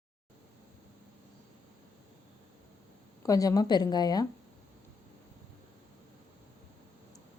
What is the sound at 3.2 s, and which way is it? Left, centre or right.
A woman's voice, centre.